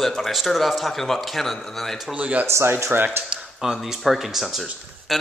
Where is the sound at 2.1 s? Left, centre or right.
Right.